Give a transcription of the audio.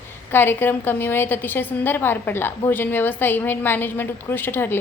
कार्यक्रम कमी वेळेत अतिशय सुंदर पार पडला. भोजन व्यवस्था, इव्हेंट मॅनेजमेंट उत्कृष्ट ठरले.